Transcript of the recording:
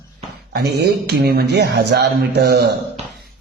आणि 1 किमी म्हणजे 1000 मीटर.